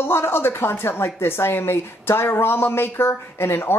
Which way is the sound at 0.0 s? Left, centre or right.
Left.